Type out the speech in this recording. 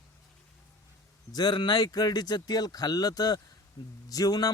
जर नाही करडीचं तेल खाल्लं तर जीवना.